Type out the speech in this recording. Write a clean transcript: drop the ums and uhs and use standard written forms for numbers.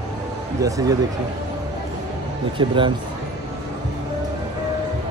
जैसे ये देखिए, देखिए ब्रांड्स।